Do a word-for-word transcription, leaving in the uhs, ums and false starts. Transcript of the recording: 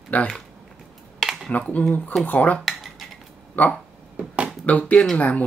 Đây, nó cũng không khó đâu. Đó, đầu tiên là một.